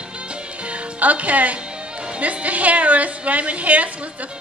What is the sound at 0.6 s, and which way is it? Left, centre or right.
Music, right.